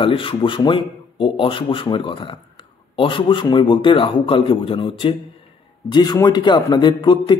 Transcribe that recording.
কালের শুভ সময় ও অশুভ সময়ের কথা। অশুভ সময় বলতে রাহু কালকে বোঝানো হচ্ছে, যে সময়টিকে আপনাদের প্রত্যেক